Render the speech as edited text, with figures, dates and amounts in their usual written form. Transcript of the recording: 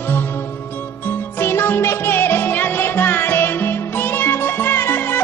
Si no me quieres, me alejaré. Iré a buscar otro.